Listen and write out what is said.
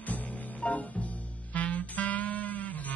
(no speech)